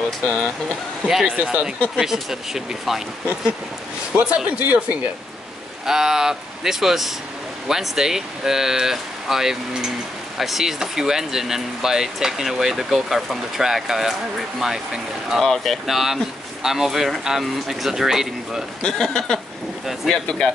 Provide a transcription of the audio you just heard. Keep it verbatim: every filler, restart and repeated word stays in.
Uh, Yeah, I think Kristianstad should be fine. What's happened to your finger? Uh, this was Wednesday. Uh, I I seized a few engine, and by taking away the go-kart from the track, I, I ripped my finger. Uh, Oh, okay. No, I'm I'm over. I'm exaggerating, but that's it. We have to cut.